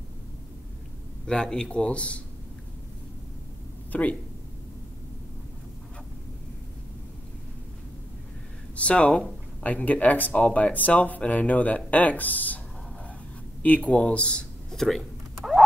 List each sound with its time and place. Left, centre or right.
1.2 s a man's voice: centre
3.9 s speech: left
8.7 s a man's voice: centre
13.6 s a sound: left; by 15.6 s centre